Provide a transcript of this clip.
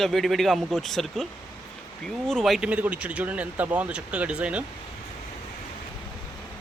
వేడివేడిగా అమ్ముకోవచ్చు సరుకు. ప్యూర్ వైట్ మీద కూడా ఇచ్చాడు చూడండి, ఎంత బాగుందో చక్కగా డిజైన్.